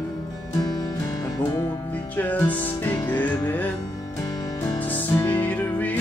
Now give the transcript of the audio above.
I'm only just beginning to see the